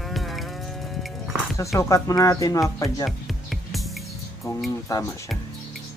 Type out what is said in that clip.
Susukat muna natin mga kapadyak kung tama siya.